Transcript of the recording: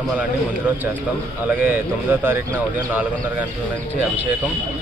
ముందు రోజు చేస్తాం. అలాగే 9వ తారీఖున ఉదయం 4:30 గంటల నుంచి అభిషేకం.